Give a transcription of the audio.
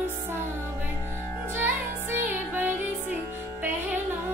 सावन जैसे बरसे पहला।